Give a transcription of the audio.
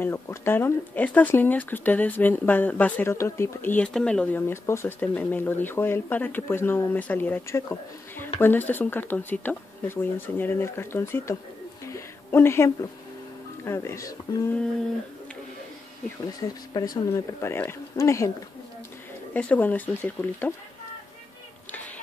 Lo cortaron. Estas líneas que ustedes ven va a ser otro tip, y este me lo dio mi esposo, este me lo dijo él para que pues no me saliera chueco. Bueno, este es un cartoncito, les voy a enseñar en el cartoncito un ejemplo. A ver, híjoles, para eso no me preparé. A ver, un ejemplo. Este, bueno, es un circulito.